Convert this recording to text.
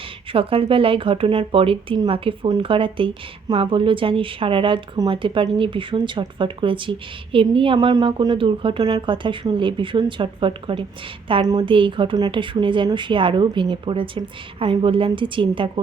সকালবেলায় ঘটনার পরের দিন মাকে ফোন করাতেই মা বলল, জানিস সারা রাত ঘুমাতে পারিনি, ভীষণ ছটফট করেছি। এমনি আমার মা কোনো দুর্ঘটনার কথা শুনলে ভীষণ ছটফট করে, তার মধ্যে এই ঘটনাটা শুনে যেন সে আরও ভেঙে পড়েছে। আমি বললাম যে চিন্তা।